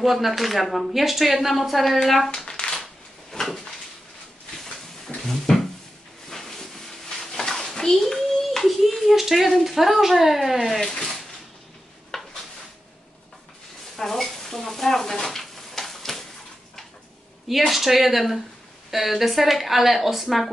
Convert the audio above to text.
Głodna, to zjadłam. Jeszcze jedna mozzarella. I jeszcze jeden twarożek. Twarożków to naprawdę. Jeszcze jeden deserek, ale o smaku.